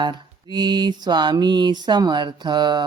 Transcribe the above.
Shri Swami Samarth.